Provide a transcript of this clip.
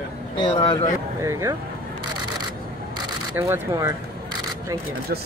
And eyes right. There you go. And once more. Thank you. And just.